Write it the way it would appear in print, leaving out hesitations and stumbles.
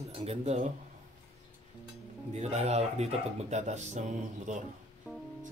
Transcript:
Ang ganda oh. Hindi na tayo hawak dito pag magtataas ng motor.